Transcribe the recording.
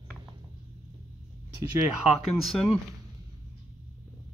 TJ Hockenson.